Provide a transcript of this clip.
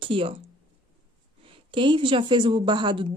Aqui, ó. Quem já fez o barrado